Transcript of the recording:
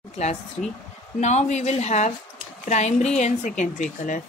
Class 3. Now we will have primary and secondary color.